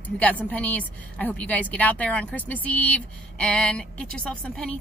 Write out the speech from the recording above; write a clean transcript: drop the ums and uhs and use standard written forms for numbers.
We got some pennies. I hope you guys get out there on Christmas Eve and get yourself some penny.